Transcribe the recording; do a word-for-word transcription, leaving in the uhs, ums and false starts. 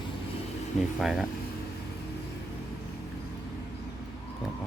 มีไฟแล้ว ก็